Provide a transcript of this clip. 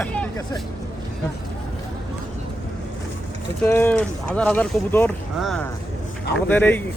ঠিক আছে। হচ্ছে হাজার হাজার কবুতর। হ্যাঁ। আমাদের এই।